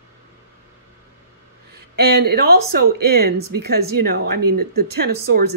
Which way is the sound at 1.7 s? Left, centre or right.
Right.